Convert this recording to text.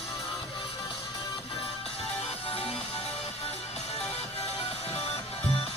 (no speech)